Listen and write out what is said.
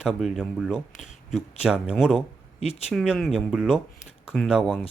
염불로, 육자명호로, 이칭명 염불로 극락왕.